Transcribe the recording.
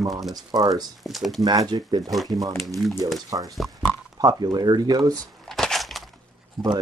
As far as it's like Magic, then Pokemon, then Yu-Gi-Oh! As far as popularity goes. But